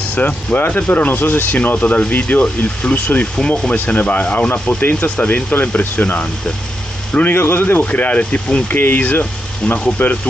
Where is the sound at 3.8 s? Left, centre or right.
Left.